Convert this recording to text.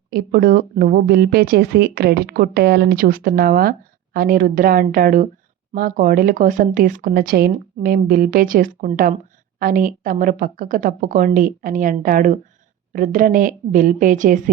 ఇప్పుడు నువ్వు bill pay చేసి క్రెడిట్ కొట్టేయాలని చూస్తున్నావా అని రుద్ర అంటాడు. మా కోడలి కోసం తీసుకున్న చైన్ మేం బిల్ పే చేసుకుంటాం అని తమరు పక్కకు తప్పుకోండి అని అంటాడు. రుద్రనే బిల్ పే చేసి.